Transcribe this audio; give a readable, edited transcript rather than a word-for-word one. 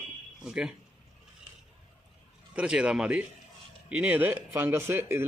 Okay, ഇത്ര ചെയ്താൽ മതി. ഇനി ഇത് ഫംഗസ് ഇതിൽ.